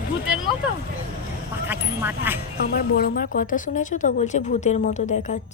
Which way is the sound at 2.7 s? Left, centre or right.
Left.